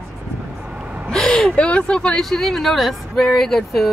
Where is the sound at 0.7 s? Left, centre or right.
Centre.